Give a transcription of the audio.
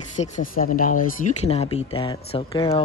$6 and $7. You cannot beat that. So girl,